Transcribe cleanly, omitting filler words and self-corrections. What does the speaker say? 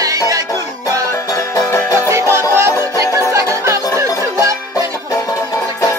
I grew up. But see one more will take a second.